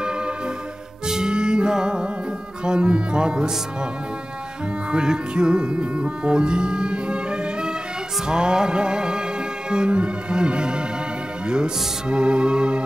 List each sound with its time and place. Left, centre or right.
1.0 s music: centre
4.9 s music: centre